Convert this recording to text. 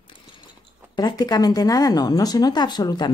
Prácticamente nada, no, no se nota absolutamente.